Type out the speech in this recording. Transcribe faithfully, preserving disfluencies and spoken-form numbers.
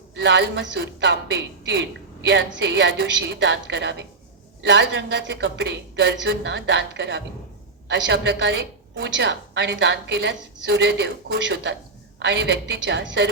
लाल मसूर, तांबे, तीळ यांचे या दिवशी दान करावे. लाल रंगाचे कपडे गरजूंना दान करावे. अशा प्रकारे पूजा आणि दान केल्यास सूर्यदेव खुश होतात आणि व्यक्तीच्या सर्व.